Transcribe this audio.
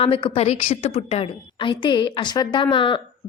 ఆమెకు పరీక్షిత్తు పుట్టాడు. అయితే అశ్వత్థామ